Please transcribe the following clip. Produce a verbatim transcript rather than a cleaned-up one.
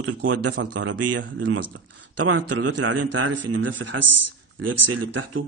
القوة الدافعة الكهربية للمصدر. طبعا الترددات العالية، انت عارف ان ملف الحث ال XL بتاعته.